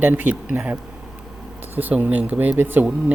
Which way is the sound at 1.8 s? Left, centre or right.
Right.